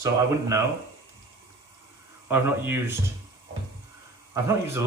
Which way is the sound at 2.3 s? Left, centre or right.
Centre.